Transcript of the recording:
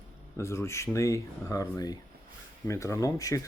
Зручний, гарний метрономчик.